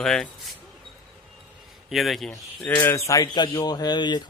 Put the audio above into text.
है। ये देखिए, ये साइड का जो है ये।